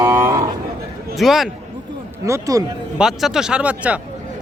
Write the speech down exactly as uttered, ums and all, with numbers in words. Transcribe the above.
জুয়ান নতুন বাচ্চা তো, সার বাচ্চা।